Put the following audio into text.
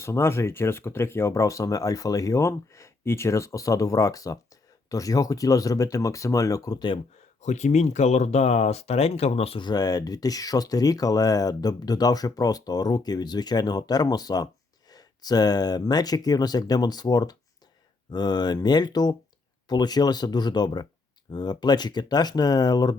Персонажей, через котрих я обрав саме Альфа Легіон і через осаду Вракса. Тож його хотілося зробити максимально крутим. Хоч і мінька лорда старенька в нас уже 2006 рік, але додавши просто руки від звичайного термоса, це меч, який у нас як Demon Sword, Мельту, получилося дуже добре. Плечики теж не лорд.